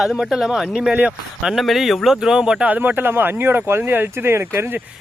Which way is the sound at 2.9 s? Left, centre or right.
Right.